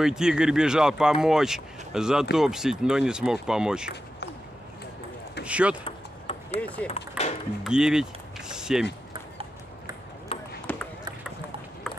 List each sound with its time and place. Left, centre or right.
0.0 s speech: centre
5.4 s speech: centre
5.9 s chop: left
6.6 s speech: centre
10.3 s ping: left
10.7 s a sound: centre